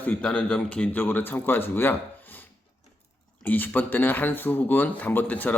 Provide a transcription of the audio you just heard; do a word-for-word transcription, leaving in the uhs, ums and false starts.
수 있다는 점 개인적으로 참고하시고요. 이십 번대는 한수 혹은 단번대처럼.